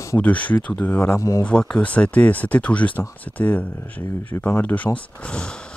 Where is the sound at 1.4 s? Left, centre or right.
Centre.